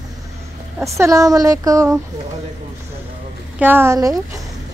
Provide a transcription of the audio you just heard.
अस्सलाम वालेकुम, क्या हाल है?